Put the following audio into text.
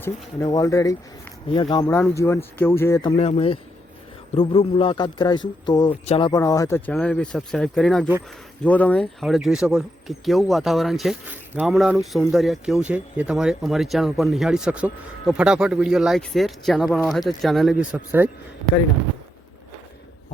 છે અને ઓલરેડી અહીંયા ગામડાનું જીવન કેવું છે એ તમને અમે રૂબરૂ મુલાકાત કરાવીશું. તો ચેનલ પર નવા હોય તો ચેનલને બી સબસ્ક્રાઈબ કરી નાખજો. જો તમે હવે જોઈ શકો છો કે કેવું વાતાવરણ છે, ગામડાનું સૌંદર્ય કેવું છે એ તમારે અમારી ચેનલ પર નિહાળી શકશો. તો ફટાફટ video like, share, channel પર નવા હોય તો ચેનલને બી સબસ્ક્રાઈબ કરી નાખજો.